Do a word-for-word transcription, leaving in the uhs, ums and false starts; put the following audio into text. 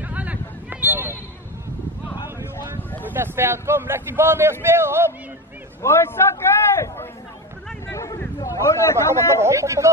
Goed, Estelle, kom, leg die bal neer, speel, hop! Mooi zakken! Kom maar, kom maar, kom maar, hop, hop, hop.